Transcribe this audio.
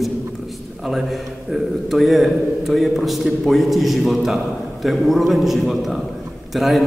Prostě. Ale to je prostě pojetí života, to je úroveň života, která je